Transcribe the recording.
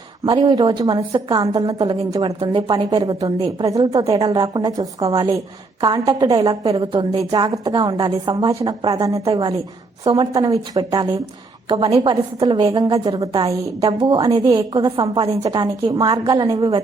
మరియు ఈ రోజు మనసు ఆందోళన తొలగించబడుతుంది. పని పెరుగుతుంది. ప్రజలతో తేడాలు రాకుండా చూసుకోవాలి. కాంటాక్ట్ డైలాగ్ పెరుగుతుంది. జాగ్రత్తగా ఉండాలి. సంభాషణకు ప్రాధాన్యత ఇవ్వాలి. సోమరితనం విడిచిపెట్టాలి. ఇక పని పరిస్థితులు వేగంగా జరుగుతాయి. డబ్బు అనేది ఎక్కువగా సంపాదించడానికి మార్గాలు అనేవి.